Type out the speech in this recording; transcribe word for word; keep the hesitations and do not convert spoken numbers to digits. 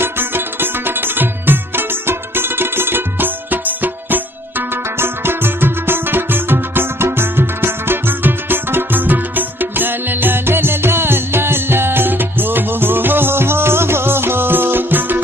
La la la la la la la la. Ho ho ho ho ho ho ho.